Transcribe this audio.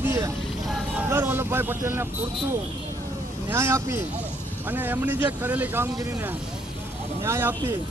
સરદાર વલ્લભભાઈ પટેલને પૂરતું ન્યાય આપી અને એમની જે કરેલી કામગીરીને ન્યાય આપી.